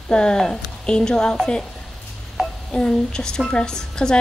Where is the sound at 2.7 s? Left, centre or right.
Centre.